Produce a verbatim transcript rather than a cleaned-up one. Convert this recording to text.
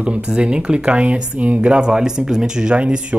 Eu não precisei nem clicar em, em gravar, ele simplesmente já iniciou.